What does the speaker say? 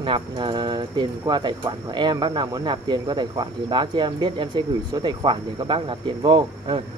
Nạp tiền qua tài khoản của em. Bác nào muốn nạp tiền qua tài khoản thì báo cho em biết, em sẽ gửi số tài khoản để các bác nạp tiền vô.